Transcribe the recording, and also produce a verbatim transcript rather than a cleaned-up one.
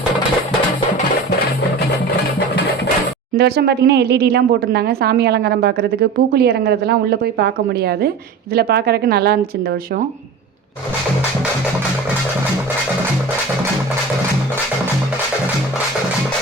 இந்த வருஷம் பார்த்திங்கன்னா எல்இடிலாம் போட்டிருந்தாங்க. சாமி அலங்காரம் பார்க்குறதுக்கு, பூக்குழி இறங்குறதுலாம் உள்ளே போய் பார்க்க முடியாது. இதில் பார்க்குறதுக்கு நல்லா இருந்துச்சு இந்த வருஷம்.